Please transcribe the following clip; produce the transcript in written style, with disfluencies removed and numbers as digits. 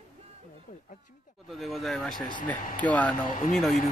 ことでございましてですね、今日は海のイル